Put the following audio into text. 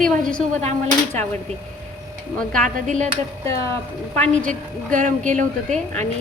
भाजीसोबत आम्हाला हीच आवडते. मग आता दिलं तर पाणी जे गरम केलं होतं ते आणि.